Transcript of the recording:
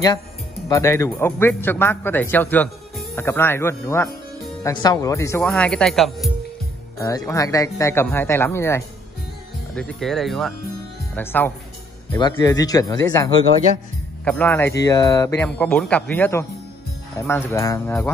Nhá. Và đầy đủ ốc vít cho các bác có thể treo tường ở cặp loa này luôn, đúng không ạ? Đằng sau của nó thì sẽ có hai cái tay cầm. Đấy, sẽ có hai cái tay cầm, hai tay nắm như thế này. Được thiết kế ở đây đúng không ạ? Ở đằng sau để bác di chuyển nó dễ dàng hơn các bác nhé. Cặp loa này thì bên em có 4 cặp duy nhất thôi. Đấy, mang từ cửa hàng có.